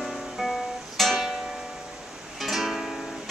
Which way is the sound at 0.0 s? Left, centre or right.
Centre.